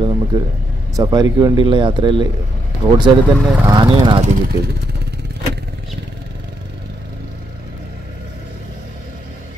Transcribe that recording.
നമുക്ക് സഫാരിക്ക് വേണ്ടിയുള്ള യാത്രയിൽ റോഡ് സൈഡിൽ തന്നെ ആനയാണ് ആദ്യം കിട്ടിയത്.